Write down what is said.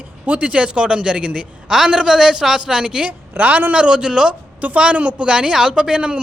పూర్తి చేసుకోవడం జరిగింది. ఆంధ్రప్రదేశ్ రాష్ట్రానికి రానున్న రోజుల్లో తుఫాను ముప్పు కానీ అల్పపీడనం.